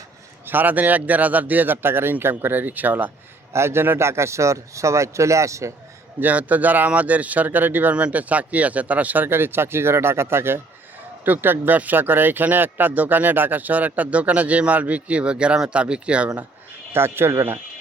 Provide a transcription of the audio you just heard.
সারাদিন 1-1.5 হাজার 2,000 টাকার ইনকাম করে রিক্সাওয়ালা। এর জন্য ঢাকা শহর সবাই চলে আসে। যেহেতু যারা আমাদের সরকারি ডিপার্টমেন্টে চাকরি আছে তারা সরকারি চাকরি করে ঢাকা থাকে, টুকটাক ব্যবসা করে। এখানে একটা দোকানে, ঢাকা শহর একটা দোকানে যে মাল বিক্রি হবে গ্রামে তা বিক্রি হবে না, তা চলবে না।